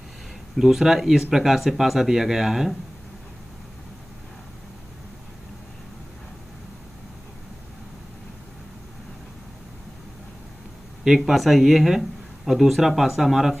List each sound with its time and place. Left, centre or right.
0.6 s speech: centre
11.1 s speech: centre